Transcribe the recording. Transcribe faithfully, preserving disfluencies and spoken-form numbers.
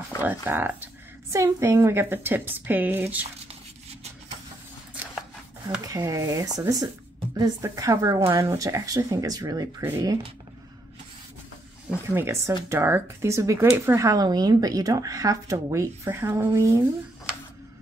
At that. Same thing, we got the tips page. Okay, so this is this is the cover one, which I actually think is really pretty. You can make it so dark. These would be great for Halloween, but you don't have to wait for Halloween.